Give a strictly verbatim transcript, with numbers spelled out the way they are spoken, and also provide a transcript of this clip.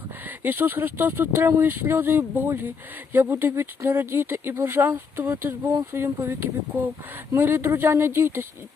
Ісус Христос утримує сльози і болі. Я буду вічно радіти і блаженствувати з Богом своїм по віки віков. Милі друзі, надійтесь.